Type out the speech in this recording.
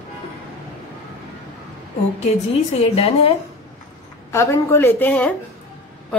Okay जी, सो ये done है। अब इनको लेते हैं।